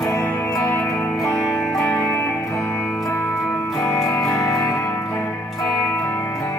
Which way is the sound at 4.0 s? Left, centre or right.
Left.